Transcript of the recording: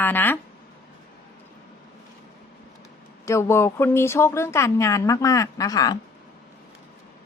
นะ The World คุณมีโชคเรื่องการงานมาก ๆ นะคะ